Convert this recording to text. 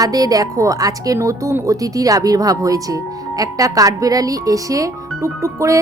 ছাদে দেখো আজকে নতুন অতিথির আবির্ভাব হয়েছে। একটা কাঠবেড়ালি এসে টুকটুক করে।